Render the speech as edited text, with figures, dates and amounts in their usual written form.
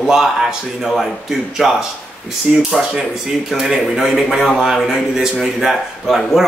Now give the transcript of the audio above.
A lot, actually, you know, like, dude, Josh, we see you crushing it, we see you killing it, we know you make money online, we know you do this, we know you do that, but like, what